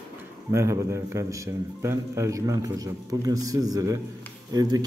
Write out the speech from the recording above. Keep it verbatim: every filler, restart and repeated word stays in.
Merhaba değerli kardeşlerim, ben Ercüment Hoca. Bugün sizlere evdeki